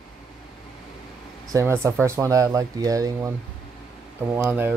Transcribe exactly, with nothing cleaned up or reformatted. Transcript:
Same as the first one that I liked, the editing one. The one that